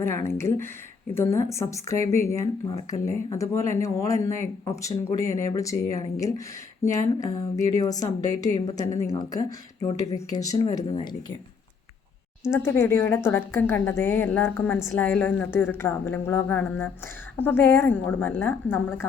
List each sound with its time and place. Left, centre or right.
0.0 s speech: centre
12.5 s speech: centre